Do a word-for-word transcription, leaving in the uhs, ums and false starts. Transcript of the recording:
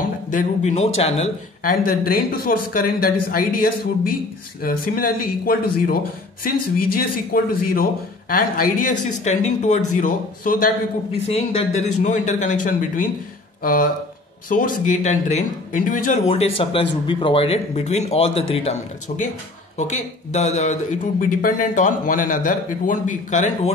There would be no channel, and the drain to source current, that is I D S, would be uh, similarly equal to zero. Since V G S equal to zero and I D S is tending towards zero, so that we could be saying that there is no interconnection between uh, source, gate and drain. Individual voltage supplies would be provided between all the three terminals. Okay, okay, the, the, the it would be dependent on one another. It won't be, current won't